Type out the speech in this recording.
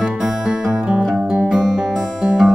(no speech)